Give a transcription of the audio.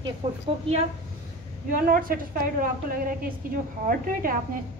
के फुट को किया, you are not satisfied और आपको लग रहा है कि इसकी जो हार्ट रेट है आपने।